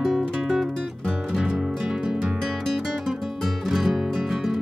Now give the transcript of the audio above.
(no speech)